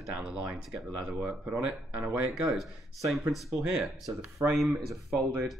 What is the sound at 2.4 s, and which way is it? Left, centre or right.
Speech, centre.